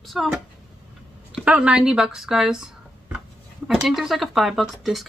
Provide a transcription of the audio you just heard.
So about 90 bucks, guys. I think there's like a $5 discount.